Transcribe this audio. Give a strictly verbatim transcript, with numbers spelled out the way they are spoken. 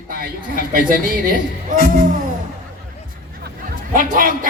ตายอยู่ข้างไปซะนี่เด้ พอท้อง